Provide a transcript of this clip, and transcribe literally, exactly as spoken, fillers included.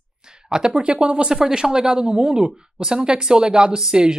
Até porque quando você for deixar um legado no mundo, você não quer que seu legado seja